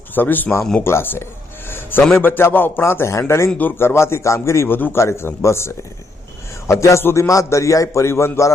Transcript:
સર્વિસમાં મોકલાશે. સમય બચાવવા ઉપરાંત હેન્ડલિંગ દૂર કરવાથી કામગીરી વધુ કાર્યક્ષમ બનશે. અત્યાર સુધીમાં દરિયાઈ પરિવહન દ્વારા.